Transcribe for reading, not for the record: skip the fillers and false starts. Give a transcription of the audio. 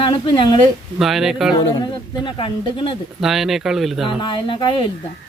ഇപ്പൊ ഞങ്ങള് നായനേക്കാൾ കണ്ടുക്കണത്. നായനേക്കാൾ വലുതാണ്. നായനേക്കാൾ വലുതാണ്.